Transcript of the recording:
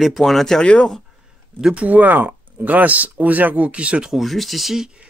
Les points à l'intérieur, de pouvoir, grâce aux ergots qui se trouvent juste ici,